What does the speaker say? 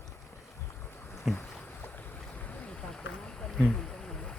อืม